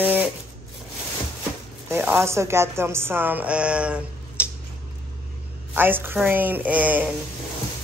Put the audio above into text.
They also got them some ice cream and